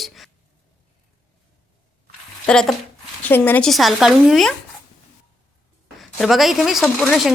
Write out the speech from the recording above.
तर आता शेंगदाण्याची साल काढून घेऊया. तर बघा, इथे मी संपूर्ण.